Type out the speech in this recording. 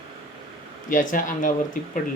याच्या अंगावरती पडलं.